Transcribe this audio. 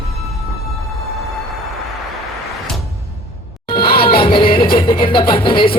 ఆ గంగరేణు చెట్టు కింద పట్నం వేసి.